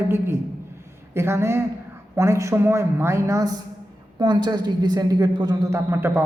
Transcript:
Degree. এখানে অনেক সময় -50 ডিগ্রি সেন্টিগ্রেড পর্যন্ত তাপমাত্রা পাওয়া।